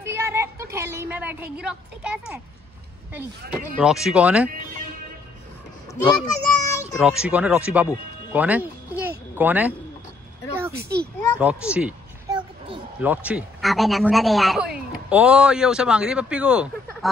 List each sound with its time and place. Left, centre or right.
0.0 s a woman's voice: centre
3.8 s speech: centre
6.1 s a child's voice: centre
7.0 s a woman's voice: centre
10.8 s a child's voice: right
11.3 s speech: centre
12.3 s a sound: right
13.0 s speech: centre